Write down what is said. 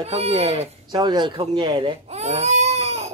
Khóc nhè, sao giờ không nhè đấy?